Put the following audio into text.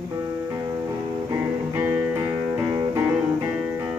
(no speech)